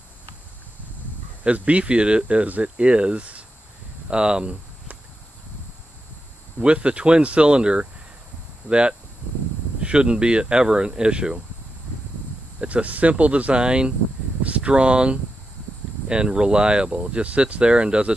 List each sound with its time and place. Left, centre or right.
1.4 s speech: right
6.6 s speech: centre
12.5 s speech: right